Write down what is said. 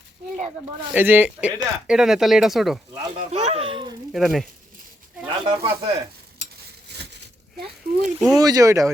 এই যে এটা নে, তাহলে এটা ছোট, এটা নে। ওই যে ওইটা।